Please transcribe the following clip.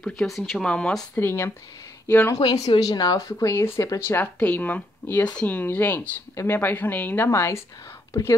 Porque eu senti uma amostrinha. E eu não conhecia o original, eu fui conhecer pra tirar a teima. E assim, gente, eu me apaixonei ainda mais, porque eu